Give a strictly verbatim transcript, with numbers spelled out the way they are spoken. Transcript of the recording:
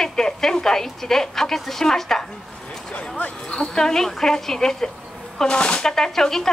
て全会一致で可決しました。本当に悔しいです。この伊方町議会。